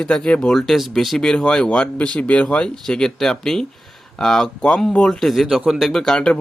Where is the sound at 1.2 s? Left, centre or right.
Centre.